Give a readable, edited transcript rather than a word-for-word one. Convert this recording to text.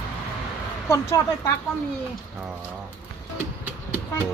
คนชอบไอ้ตั๊กก็มี อ๋อ ไส้